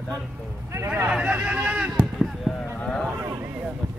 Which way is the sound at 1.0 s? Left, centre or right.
Centre.